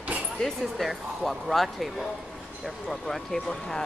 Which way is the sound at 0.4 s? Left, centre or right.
Centre.